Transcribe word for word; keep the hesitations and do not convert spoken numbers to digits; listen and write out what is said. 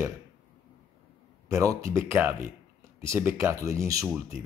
Però ti beccavi, ti sei beccato degli insulti.